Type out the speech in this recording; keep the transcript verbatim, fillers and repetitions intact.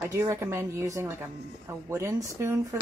I do recommend using like a, a wooden spoon for